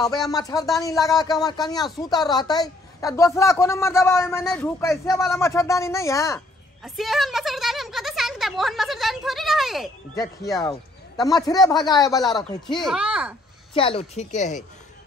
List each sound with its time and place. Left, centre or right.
0.0 s a woman's voice: centre
6.8 s speech: centre
10.1 s a woman's voice: centre
12.8 s speech: centre
13.7 s speech: left